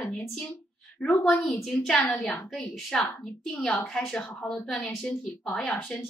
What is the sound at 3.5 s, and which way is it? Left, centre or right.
Speech, centre.